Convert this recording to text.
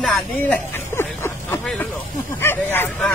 นาดนี้เลย เอาให้แล้วเหรอ นะครับ